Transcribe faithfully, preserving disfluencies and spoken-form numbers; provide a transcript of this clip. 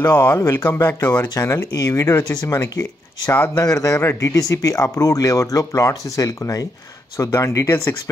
Hello all, welcome back to our channel. ఈ video వచ్చేసి మనకి షాద్ నగర్ దగ్గర డిటీసీపీ అప్రూవ్డ్ లేఅవుట్లో ప్లాట్స్ సేల్కున్నాయి. సో దాని డీటెయిల్స్ ఎక్స్ప్లెయిన్.